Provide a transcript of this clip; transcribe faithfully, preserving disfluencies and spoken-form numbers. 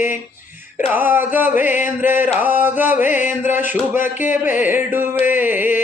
ರಾಘವೇಂದ್ರ ರಾಘವೇಂದ್ರ ಶುಭಕ್ಕೆ ಬೇಡುವೆ.